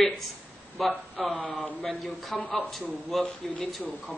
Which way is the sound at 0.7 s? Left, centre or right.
Centre.